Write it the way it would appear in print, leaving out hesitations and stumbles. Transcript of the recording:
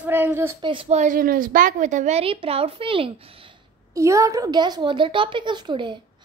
Friends, the Spaceboy Junior is back with a very proud feeling. You have to guess what the topic is today.